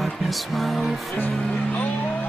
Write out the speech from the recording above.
Darkness, my old friend.